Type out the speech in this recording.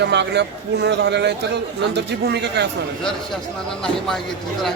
मागण्या पूर्ण झाल्या नाही तर नंतरची भूमिका काय असणार आहे? जर शासनानं नाही मागितली तर.